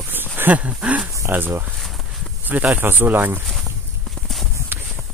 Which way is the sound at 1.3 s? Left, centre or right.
Right.